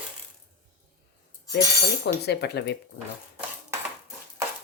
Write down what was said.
వేసుకొని కొంతసేపు అట్లా వేపుకుందాం.